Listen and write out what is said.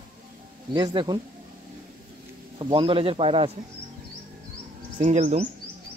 লেজ দেখুন, সব বন্ধ লেজের পায়রা আছে, সিঙ্গেল দুম।